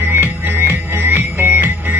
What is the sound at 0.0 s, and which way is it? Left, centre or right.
Music, right.